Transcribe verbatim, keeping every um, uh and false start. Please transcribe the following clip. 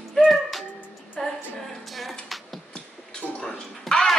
Too crunchy.